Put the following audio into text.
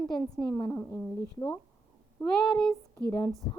సెంటెన్స్ని మనం ఇంగ్లీష్లో "Where is Kiran's